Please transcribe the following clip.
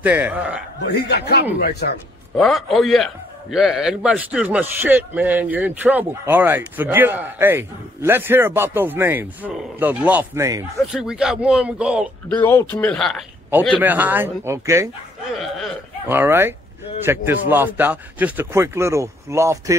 There. But he got copyrights on him. Huh? Oh, yeah. Yeah, anybody steals my shit, man, you're in trouble. All right, forget. Hey, let's hear about those names, those loft names. Let's see, we got one we call the Ultimate High. Ultimate High, okay. All right. Check this loft out. Just a quick little loft here.